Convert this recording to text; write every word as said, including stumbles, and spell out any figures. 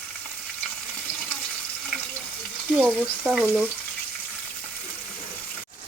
কি অবস্থা হলো।